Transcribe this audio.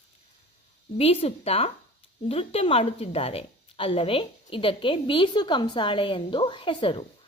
ಬೀಸುತ್ತಾ ನೃತ್ಯ ಮಾಡುತ್ತಿದ್ದಾರೆ ಅಲ್ಲವೇ? ಇದಕ್ಕೆ ಬೀಸು ಕಂಸಾಳೆ ಎಂದು ಹೆಸರು.